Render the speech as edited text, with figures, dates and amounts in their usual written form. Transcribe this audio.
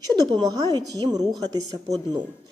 що допомагають їм рухатися по дну.